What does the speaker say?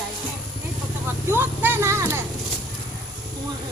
นี่ตกจังหวัดหยุดแน่นะอะไร